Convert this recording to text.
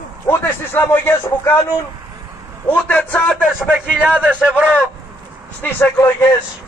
Ούτε στις λαμογές που κάνουν, ούτε τσάντες με χιλιάδες ευρώ στις εκλογές.